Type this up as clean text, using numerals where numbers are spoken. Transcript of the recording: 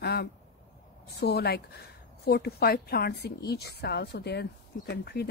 sow like 4 to 5 plants in each cell, so there you can treat